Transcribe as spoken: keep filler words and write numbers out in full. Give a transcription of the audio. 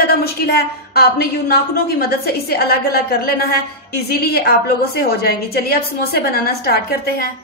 ज्यादा मुश्किल है। आपने यूं नाखूनों की मदद से इसे अलग अलग कर लेना है, इजीली ये आप लोगों से हो जाएंगी। चलिए अब समोसे बनाना स्टार्ट करते हैं।